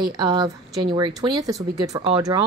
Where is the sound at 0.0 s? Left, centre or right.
Centre.